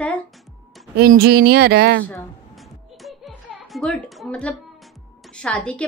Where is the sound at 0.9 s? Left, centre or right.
Right.